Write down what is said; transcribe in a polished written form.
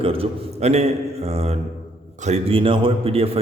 કરજો અને ખરીદવી ના હોય પીડીએફ.